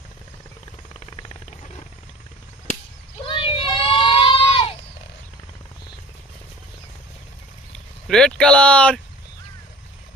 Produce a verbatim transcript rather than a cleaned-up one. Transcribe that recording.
Red colour.